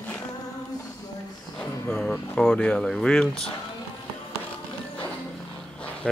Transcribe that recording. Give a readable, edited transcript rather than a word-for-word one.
Our Audi alloy wheels.